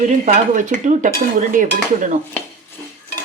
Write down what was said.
வெறும் பாகு வச்சுட்டு டக்குன்னு உருண்டையை பிடிச்சி விடணும்.